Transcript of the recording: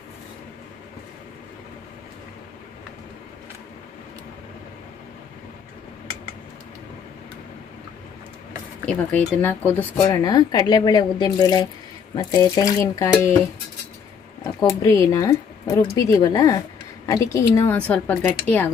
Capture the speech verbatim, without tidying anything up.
ಇವಾಗ ಇದನ್ನು ಕುದಿಸ್ಕೊಳ್ಳೋಣ. ಕಡಲೆಬೇಳೆ, ಉದ್ದಿನಬೇಳೆ ಮತ್ತು ತೆಂಗಿನಕಾಯಿ, ಕೊಬ್ಬರಿನ ರುಬ್ಬಿದೀವಲ್ಲ, ಅದಕ್ಕೆ ಇನ್ನೂ ಒಂದು ಸ್ವಲ್ಪ ಗಟ್ಟಿ ಆಗುತ್ತೆ.